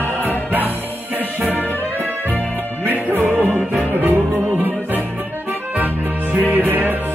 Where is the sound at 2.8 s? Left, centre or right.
Right.